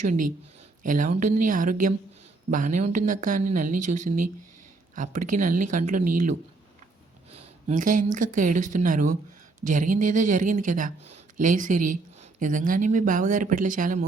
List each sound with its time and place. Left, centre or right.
0.0 s speech: right
7.7 s speech: right